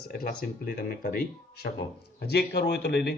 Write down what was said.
એટલા સિમ્પલી તમે કરી શકો. હજી એક કરવું હોય તો લઈ લઈ.